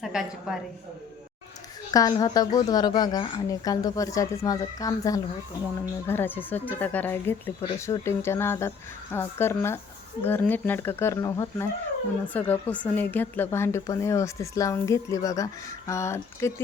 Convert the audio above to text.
सकाळची पारी. काल होता बुधवार बघा आणि काल दुपारच्या आधीच माझं काम झालं होतं, म्हणून मी घराची स्वच्छता करायला घेतली. परत शूटिंगच्या नादात करणं घर नीटनाटकं करणं होत नाही, म्हणून सगळं पुसून घेतलं. भांडी पण व्यवस्थित लावून घेतली बघा. किती.